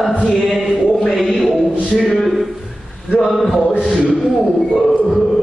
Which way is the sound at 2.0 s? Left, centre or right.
Left.